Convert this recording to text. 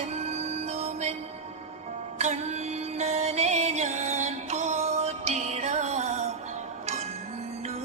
എന്നുമെൻ കണ്ണനെ ഞാൻ പോറ്റിടാം. പൊന്നു.